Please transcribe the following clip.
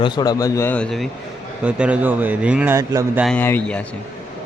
રસોડા બાજુ આવ્યા છે. તો અત્યારે જો ભાઈ, રીંગણા એટલા બધા અહીંયા આવી ગયા છે.